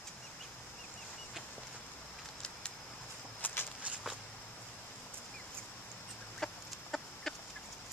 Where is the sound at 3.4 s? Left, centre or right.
Left.